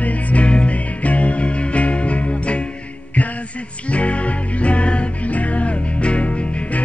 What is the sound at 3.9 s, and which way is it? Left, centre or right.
Music, left.